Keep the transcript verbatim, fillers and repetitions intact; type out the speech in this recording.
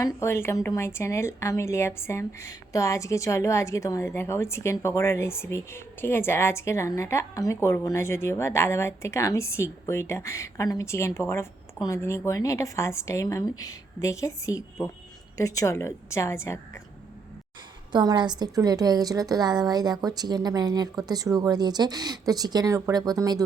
Welcome to my channel, আমি লিয়াব Sam. তো আজকে চলো, আজকে তোমাদের দেখাবো চিকেন পকোড়ার রেসিপি, ঠিক আছে? আর আজকে রান্নাটা আমি করব না যদিও বা, দাদাভাইয়ের থেকে আমি শিখবো এটা, কারণ আমি চিকেন পকোড়া কোনো দিনই করিনি, এটা ফার্স্ট টাইম আমি দেখে শিখবো। তো চলো যাওয়া যাক। তো আমার আসতে একটু লেট হয়ে গেছিলো। তো দাদাভাই দেখো চিকেনটা ম্যারিনেট করতে শুরু করে দিয়েছে। তো চিকেনের উপরে প্রথমে।